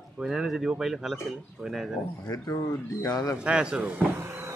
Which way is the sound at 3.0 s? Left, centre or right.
Left.